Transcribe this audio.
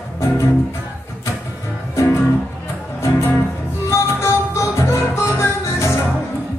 Ma tanto, tanto bene sai.